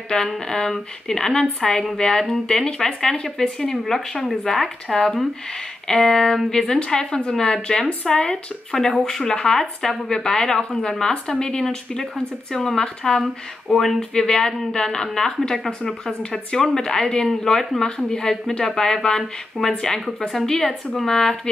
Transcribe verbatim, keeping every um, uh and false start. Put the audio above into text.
Dann ähm, den anderen zeigen werden, denn ich weiß gar nicht, ob wir es hier in dem Vlog schon gesagt haben. Ähm, wir sind Teil von so einer Jam-Site von der Hochschule Harz, da wo wir beide auch unseren Master Medien- und Spielekonzeption gemacht haben, und wir werden dann am Nachmittag noch so eine Präsentation mit all den Leuten machen, die halt mit dabei waren, wo man sich anguckt, was haben die dazu gemacht, wie